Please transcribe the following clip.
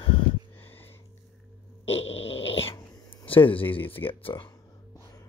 Says it's easy to get to.